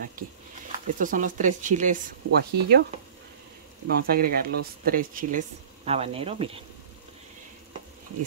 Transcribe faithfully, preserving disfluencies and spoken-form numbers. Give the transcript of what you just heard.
Aquí. Estos son los tres chiles guajillo. Vamos a agregar los tres chiles habanero, miren.